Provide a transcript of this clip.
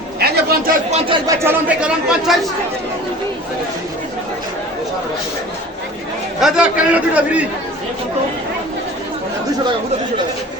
এই যে 50 50 ভাই, চলন ভাই, চলন 50। এই যে একটা নিলে দুটো ফ্রি। 200 টাকা, 200 টাকা।